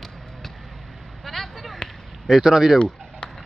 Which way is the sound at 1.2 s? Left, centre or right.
Centre.